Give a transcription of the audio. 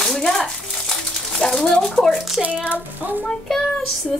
We got little Court Champ. Oh my gosh. So